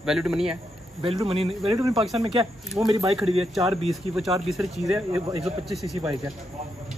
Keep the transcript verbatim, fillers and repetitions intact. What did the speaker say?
Value to money है। Value to money, value to money Pakistan में क्या है? वो मेरी बाइक खड़ी हुई है चार बीस की, वो चार बीस वाली चीज़ है, एक सौ पच्चीस सीसी बाइक है।